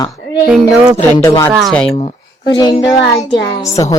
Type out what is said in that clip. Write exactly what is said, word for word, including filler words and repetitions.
రెండవ రెండవ అధ్యాయము. రెండవ అధ్యాయం. సహో.